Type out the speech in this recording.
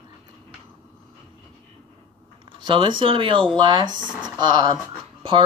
So this is going to be the last part.